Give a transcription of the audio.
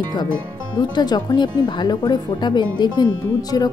হবে। দুধটা যখনই আপনি ভালো করে ফোটাবেন, দেখবেন দুধ যেরকম